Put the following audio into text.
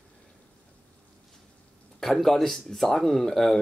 Kann gar nicht sagen,